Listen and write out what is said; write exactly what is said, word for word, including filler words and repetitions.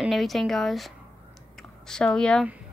And everything, guys. So yeah.